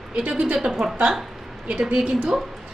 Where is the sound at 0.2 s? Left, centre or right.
Right.